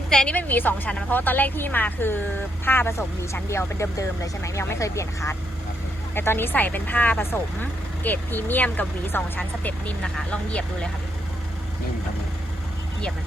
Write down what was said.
แต่อันนี้เป็นหวีสองชั้นนะเพราะว่าตอนแรกพี่มาคือผ้าผสมหวีชั้นเดียวเป็นเดิมๆเลยใช่ไหมยังไม่เคยเปลี่ยนคลัตช์ ครับผม แต่ตอนนี้ใส่เป็นผ้าผสมเกรดพรีเมียมกับหวีสองชั้นสเต็ปนิ่มนะคะ ลองเหยียบดูเลยค่ะพี่ นิ่มครับ เหยียบมัน